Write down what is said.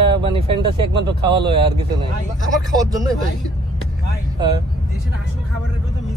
মানে ফ্যান্টাসি একমাত্র খাওয়া লয়, আর কিছু নাই। আমার খাওয়ার জন্যই ভাই। ভাই, হ্যাঁ। দেশের আসল খাবারের কথা।